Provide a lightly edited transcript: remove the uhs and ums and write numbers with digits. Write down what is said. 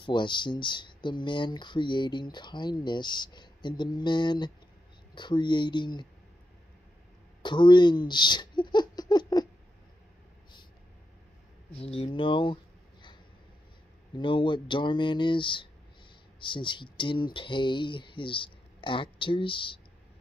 Lessons, the man creating kindness, and the man creating cringe. And you know what Dhar Mann is? Since he didn't pay his actors?